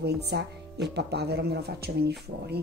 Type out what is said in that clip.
Il papavero me lo faccio venire fuori.